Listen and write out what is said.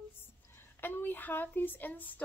And we have these in store.